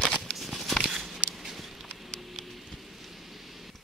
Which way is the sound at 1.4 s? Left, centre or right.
Centre.